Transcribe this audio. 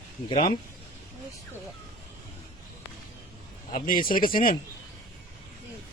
গ্রাম? আপনি এই ছেলেকে চেনেন?